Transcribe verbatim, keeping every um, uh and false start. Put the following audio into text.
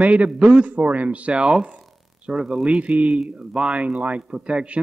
Made a booth for himself, sort of a leafy vine-like protection.